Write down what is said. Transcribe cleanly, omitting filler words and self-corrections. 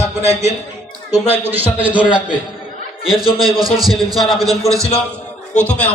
থাকবে না একদিন, তোমরা এই প্রতিষ্ঠানটাকে ধরে রাখবে। এর জন্য এবছর সেলিম স্যার আবেদন করেছিল। প্রথমে।